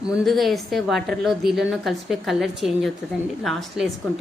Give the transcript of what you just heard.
ముందుగా వేస్తే వాటర్లో దీనిలో కలిసిపోయి కలర్ చేంజ్ అవుతుందండి. లాస్ట్లో వేసుకుంటే.